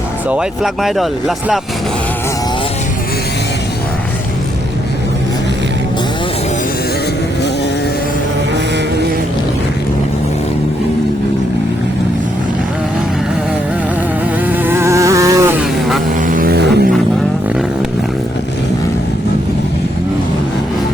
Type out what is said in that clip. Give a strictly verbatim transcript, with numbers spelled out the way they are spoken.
So white flag mga idol, last lap.